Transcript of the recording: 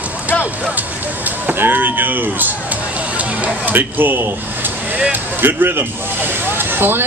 Go! There he goes. Big pull. Good rhythm. Pulling.